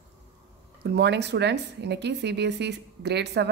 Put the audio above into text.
Good morning students. இன்னைக்கு CBSE great 7.